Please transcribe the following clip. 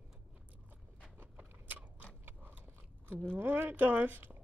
All right, guys.